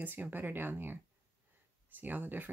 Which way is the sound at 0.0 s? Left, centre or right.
Right.